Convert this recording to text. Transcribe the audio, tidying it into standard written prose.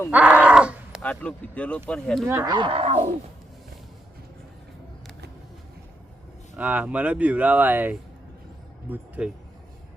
આટલું પીધેલો પણ હેડું તો હું. હા, મને બીવરાવા આયા ભૂત થઈ.